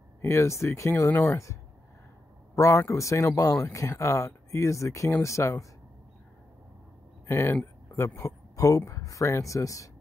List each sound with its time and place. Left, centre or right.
0.2 s speech: left
1.1 s speech: left
2.5 s speech: left
7.2 s speech: left
8.3 s speech: left